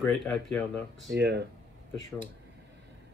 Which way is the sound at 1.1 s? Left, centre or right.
Right.